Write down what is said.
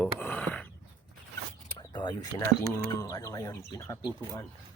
Ito, ayusin natin yung ano ngayon, pinakapintuan.